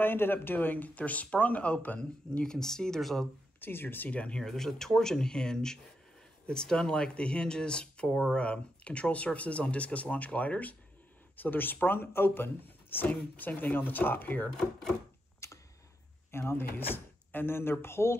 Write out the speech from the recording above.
I ended up doing, they're sprung open, and you can see it's easier to see down here, there's a torsion hinge that's done like the hinges for control surfaces on discus launch gliders. So they're sprung open, same thing on the top here and on these, and then they're pulled